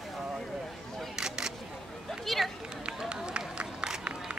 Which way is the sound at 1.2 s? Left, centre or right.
Centre.